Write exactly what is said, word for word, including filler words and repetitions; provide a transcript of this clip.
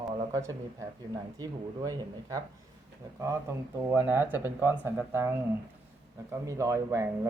แล้วก็จะมีแผลผิวหนังที่หูด้วยเห็นไหมครับ แล้วก็ตรงตัวนะจะเป็นก้อนสังกะตัง แล้วก็มีรอยแหว่ง